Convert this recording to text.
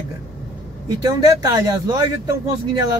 E tem um detalhe, as lojas que estão conseguindo ela